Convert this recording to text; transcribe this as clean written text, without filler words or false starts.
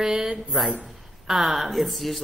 Right. It's usually.